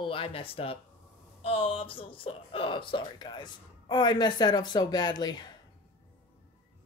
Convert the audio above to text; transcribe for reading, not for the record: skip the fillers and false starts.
I messed up. Oh, I'm so sorry. Oh, I'm sorry, guys. Oh, I messed that up so badly.